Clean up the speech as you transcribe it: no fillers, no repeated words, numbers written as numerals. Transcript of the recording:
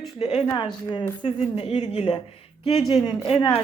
Güçlü enerjileri sizinle ilgili gecenin enerjisi.